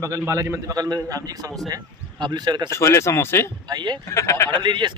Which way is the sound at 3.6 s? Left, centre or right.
Right.